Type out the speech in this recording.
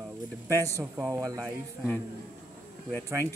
With the best of our life, and we are trying to.